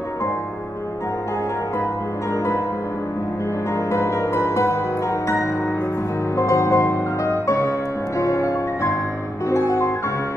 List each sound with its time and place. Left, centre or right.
3.9 s music: left
6.3 s music: left